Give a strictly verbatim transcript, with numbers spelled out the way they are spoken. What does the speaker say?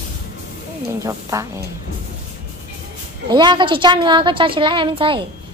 Nên cho bạn. Bây giờ có chỉ cho nữa, có cho chị lại em thấy.